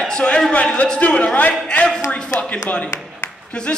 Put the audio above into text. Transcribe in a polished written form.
So everybody, let's do it, all right? Every fucking buddy. Because this